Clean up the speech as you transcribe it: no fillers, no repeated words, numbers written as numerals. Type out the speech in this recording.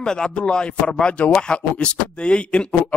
Maxamed Cabdulaahi Farmaajo waxa uu isku dayey inuu.